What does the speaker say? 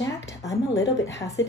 I'm a little bit hesitant.